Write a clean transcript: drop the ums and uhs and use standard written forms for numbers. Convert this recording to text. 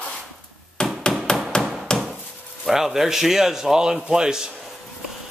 Well, there she is, all in place.